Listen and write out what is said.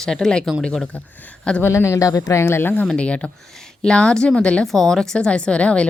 തീർച്ചയായിട്ടും ലൈക്കും കൂടി കൊടുക്കുക. അതുപോലെ നിങ്ങളുടെ അഭിപ്രായങ്ങളെല്ലാം കമൻറ്റ് ചെയ്യുക കേട്ടോ. ലാർജ് മുതൽ 4XL size വരെ അവൈലബിൾ.